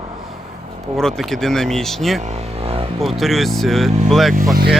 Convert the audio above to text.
Поворотники динамічні. Повторюсь, Black пакет.